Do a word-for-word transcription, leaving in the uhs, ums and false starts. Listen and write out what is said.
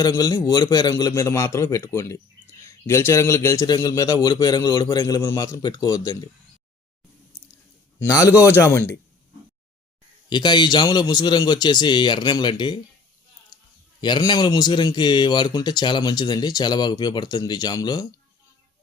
రంగుల్ని ఓడిపోయే రంగుల మీద మాత్రమే పెట్టుకోండి. గెలిచే రంగులు గెలిచే రంగుల మీద, ఓడిపోయే రంగులు ఓడిపోయే రంగుల మీద మాత్రం పెట్టుకోవద్దండి. నాలుగవ జామండి. ఇక ఈ జాములో ముసుగు రంగు వచ్చేసి ఎర్రనెమలండి. ఎర్రనెమల ముసుగు రంగుకి వాడుకుంటే చాలా మంచిదండి, చాలా బాగా ఉపయోగపడుతుంది ఈ జాములో.